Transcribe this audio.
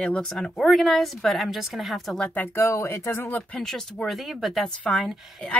It looks unorganized, but I'm just gonna have to let that go. It doesn't look Pinterest worthy, but that's fine.